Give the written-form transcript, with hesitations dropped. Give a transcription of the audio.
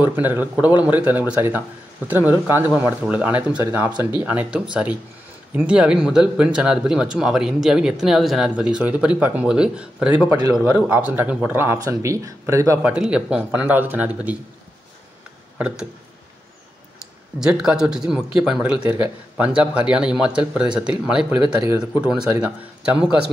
உறுப்பினர்களுக்கு குடவோலை முறை தேர்ந்தெடுக்கப்பட்ட சரிதான். உத்திரமேரூர் காஞ்சிபுரம் மாவட்டத்தில் உள்ளது. அனைத்தும் சரிதான். ஆப்ஷன் டி அனைத்தும் சரி. இந்தியாவின் முதல் பெண் ஜனாதிபதி மற்றும் அவர் இந்தியாவின் எத்தனையாவது ஜனாதிபதி? ஸோ இது பற்றி பார்க்கும்போது பிரதிபா பாட்டீல் வருவார். ஆப்ஷன் டக்குன்னு போட்டுடலாம். ஆப்ஷன் பி பிரதிபா பாட்டீல் எப்போ 12வது ஜனாதிபதி. அடுத்து ஜெட் காற்றோட்டத்தின் முக்கிய பயன்பாடுகள் தேர்க. பஞ்சாப், ஹரியானா, இமாச்சல் பிரதேசத்தில் மழைப்பொழிவை தருகிறது. கூற்று ஒன்று சரிதான். ஜம்மு காஷ்மீர்.